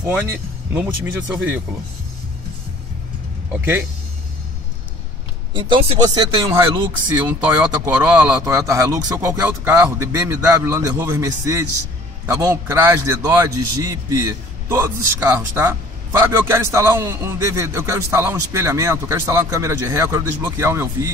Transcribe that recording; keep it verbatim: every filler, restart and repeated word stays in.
Fone no multimídia do seu veículo. Ok? Então, se você tem um Hilux, um Toyota Corolla, Toyota Hilux ou qualquer outro carro, de B M W, Land Rover, Mercedes, tá bom? Chrysler, Dodge, Jeep, todos os carros, tá? Fábio, eu quero instalar um, um D V D, eu quero instalar um espelhamento, eu quero instalar uma câmera de ré, eu quero desbloquear o meu vídeo.